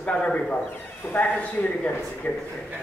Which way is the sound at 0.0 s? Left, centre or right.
Centre.